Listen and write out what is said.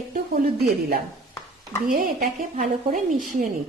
একটু হলুদ দিয়ে দিলাম, দিয়ে এটাকে ভালো করে মিশিয়ে নিই।